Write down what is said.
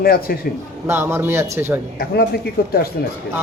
মেয়াদ শেষ হয়নি? না, আমার মেয়াদ শেষ হয়নি। এখন আপনি কি করতে আসছেন আজকে?